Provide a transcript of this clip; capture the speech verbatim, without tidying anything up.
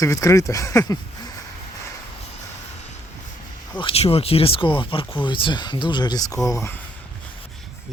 Відкрите. Ох, чуваки різково паркуються, дуже різково.